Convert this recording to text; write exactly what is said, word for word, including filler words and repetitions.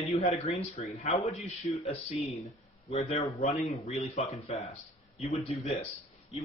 You had a green screen, how would you shoot a scene where they're running really fucking fast? You would do this. You